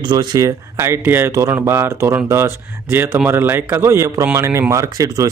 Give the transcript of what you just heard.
જોઈશે. આઈટીઆઈ, ધોરણ 12, ધોરણ 10, જે તમારે લાયકાત હોય એ પ્રમાણેની માર્કશીટ જોઈશે.